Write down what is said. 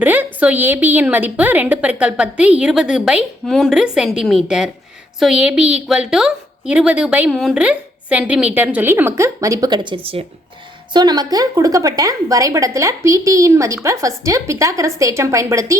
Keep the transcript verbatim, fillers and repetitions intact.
So ஏபியின் மதிப்பு ரெண்டு பெருக்கல் பத்து இருபது பை மூன்று centimetre. So A B equal to இருபது பை மூன்று சென்டிமீட்டர்னு சொல்லி நமக்கு மதிப்பு கிடைச்சிருச்சு. ஸோ நமக்கு கொடுக்கப்பட்ட வரைபடத்தில் பிடியின் மதிப்பை ஃபஸ்ட்டு பித்தாகரஸ் தேற்றம் பயன்படுத்தி.